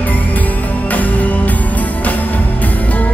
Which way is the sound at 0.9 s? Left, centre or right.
Left.